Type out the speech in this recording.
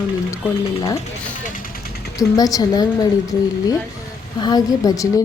ನಿಂತ್ಕೊಳ್ಳಿಲ್ಲ. ತುಂಬ ಚೆನ್ನಾಗಿ ಮಾಡಿದರು ಇಲ್ಲಿ. ಹಾಗೆ ಭಜನೆ.